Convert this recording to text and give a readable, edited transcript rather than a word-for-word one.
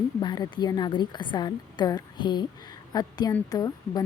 भारतीय नागरिक असाल तर हे अत्यंत.